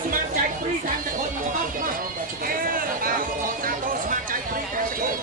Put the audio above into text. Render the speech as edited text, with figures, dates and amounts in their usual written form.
ស្មានចែកព្រីថែមទឹកក្រូចមកកំប៉ុងមកអេបាទអសាទរស្មានចែកព្រីថែមទឹកក្រូច។